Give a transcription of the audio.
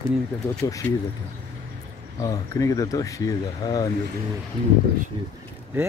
Clínica Dr. X aqui, ó. Ó, clínica Dr. X, ó. Ah, meu Deus, clínica Dr. X.